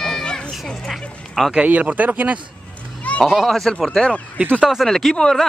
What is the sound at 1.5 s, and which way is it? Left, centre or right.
Speech, right.